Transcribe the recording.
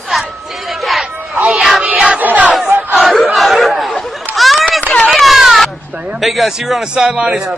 To the cat. Meow, meow to those. Hey guys, here on the sideline is